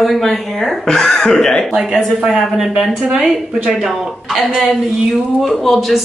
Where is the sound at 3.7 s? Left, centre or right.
Centre.